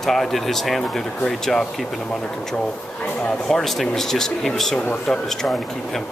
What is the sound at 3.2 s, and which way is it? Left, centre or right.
Speech, centre.